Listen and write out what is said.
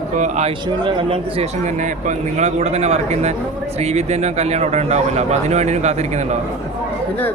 ഇപ്പോൾ ഐഷുവിന്റെ കല്യാണത്തിന് ശേഷം തന്നെ ഇപ്പം നിങ്ങളെ കൂടെ തന്നെ വർക്ക് ചെയ്യുന്ന ശ്രീവിദ്യന്റെ കല്യാണം ഉടനെ ഉണ്ടാവുമല്ലോ, അപ്പോൾ അതിനു വേണ്ടിയും കാത്തിരിക്കുന്നുണ്ടോ? പിന്നെ.